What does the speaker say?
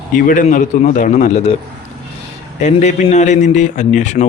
ഇവിടെ നിർത്തുന്നതാണ് നല്ലത്. എന്റെ പിന്നാലെ നിന്റെ അന്വേഷണവും.